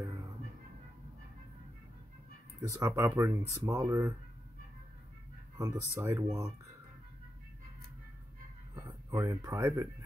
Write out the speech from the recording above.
Just operating smaller on the sidewalk or in private.